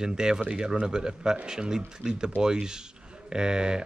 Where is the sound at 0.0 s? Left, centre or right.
Right.